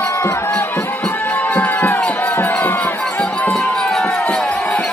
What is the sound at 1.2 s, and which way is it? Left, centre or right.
Music, left.